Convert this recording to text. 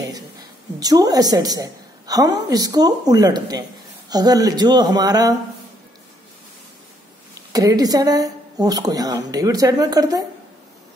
जो एसेट्स है हम इसको उलट दें। अगर जो हमारा क्रेडिट साइड है उसको यहाँ हम डेबिट साइड में कर दें।